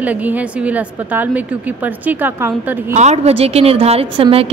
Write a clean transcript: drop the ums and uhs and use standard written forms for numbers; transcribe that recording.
लगी हैं सिविल अस्पताल में, क्योंकि पर्ची का काउंटर ही 8 बजे के निर्धारित समय के।